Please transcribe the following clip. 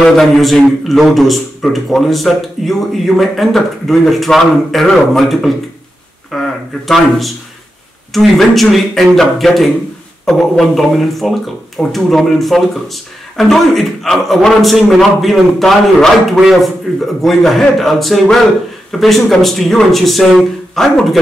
Than using low dose protocol is that you may end up doing a trial and error of multiple times to eventually end up getting one dominant follicle or two dominant follicles. And though what I'm saying may not be an entirely right way of going ahead, I'll say, well, the patient comes to you and she's saying, I want to get